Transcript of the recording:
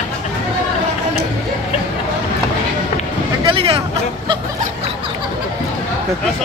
Ang galing ah!